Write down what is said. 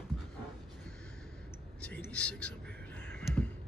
It's 86 up here.